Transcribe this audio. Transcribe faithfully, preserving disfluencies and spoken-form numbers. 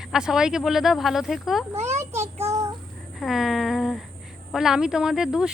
আর সবাইকে বলে দাও ভালো থেকো। ভালো থেকো। হ্যাঁ, বলে আমি তোমাদের দু।